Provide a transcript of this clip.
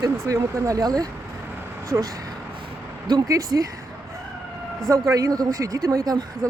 На своєму каналі, але що ж, думки всі за Україну, тому що і діти мої там.